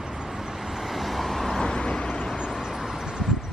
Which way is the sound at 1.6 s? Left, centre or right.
Centre.